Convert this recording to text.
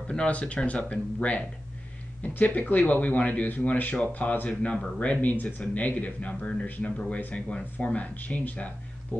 But notice it turns up in red. And typically what we want to do is we want to show a positive number. Red means it's a negative number, and there's a number of ways I can go in and format and change that. But